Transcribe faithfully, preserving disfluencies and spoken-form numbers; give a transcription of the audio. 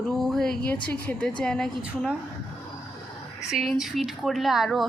হয়ে গিয়েছে, খেতে চায় না কিছু না। সিরিঞ্জ ফিড করলে আরও।